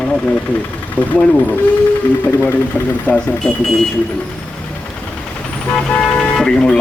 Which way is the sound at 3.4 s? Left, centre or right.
Centre.